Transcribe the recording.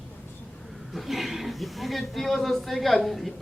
이쁘게 띄어서 세게 안.